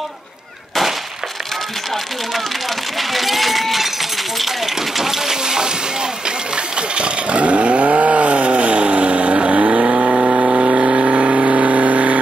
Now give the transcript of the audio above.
Pista.